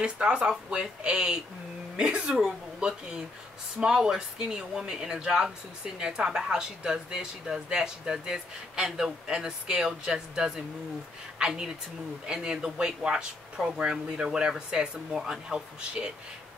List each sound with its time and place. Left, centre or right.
0.0 s speech: centre